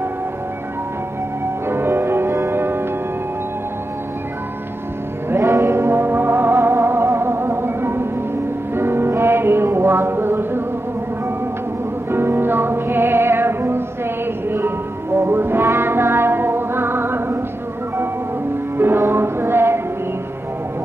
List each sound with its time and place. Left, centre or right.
1.7 s music: right
5.4 s music: right
12.1 s music: right
18.8 s music: right